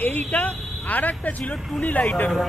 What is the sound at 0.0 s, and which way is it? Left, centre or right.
Speech, left.